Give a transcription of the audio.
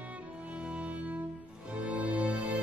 (no speech)